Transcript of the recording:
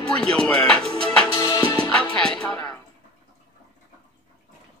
Bring your ass. Okay, hold on.